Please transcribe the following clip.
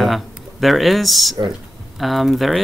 There is. Right. There.